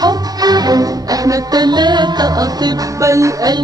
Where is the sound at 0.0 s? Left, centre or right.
Right.